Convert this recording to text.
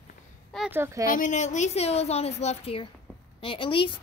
That's okay. I mean, at least it was on his left ear. At least.